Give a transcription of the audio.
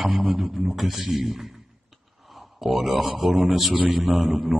محمد بن كثير قال أخبرنا سليمان بن.